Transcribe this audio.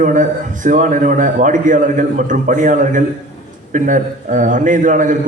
சிவா நிறுவன வாடிக்கையாளர்கள் மற்றும் பணியாளர்கள், பின்னர் அன்னை இந்திரா நகர்.